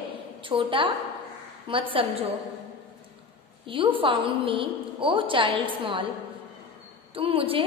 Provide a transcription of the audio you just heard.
छोटा मत समझो। You found me, O child small. तुम मुझे।